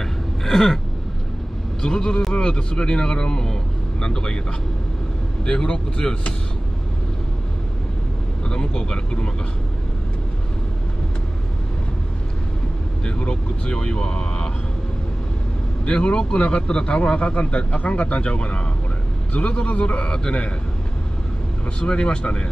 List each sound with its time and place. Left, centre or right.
0.0 s a sound: centre
1.8 s a man's voice: centre
5.4 s a man's voice: left
8.5 s a man's voice: centre
13.2 s speech: left
15.8 s a man's voice: left
20.1 s a man's voice: left
21.7 s a man's voice: left